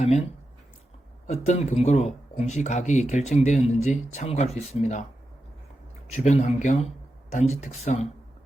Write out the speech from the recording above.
하면 어떤 근거로 공시가격이 결정되었는지 참고할 수 있습니다. 주변 환경, 단지 특성,